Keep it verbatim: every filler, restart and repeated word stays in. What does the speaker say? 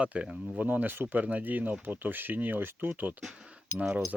Воно не супер надійно по товщині ось тут, от, на.